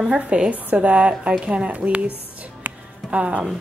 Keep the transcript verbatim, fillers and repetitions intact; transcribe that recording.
Her face so that I can at least um,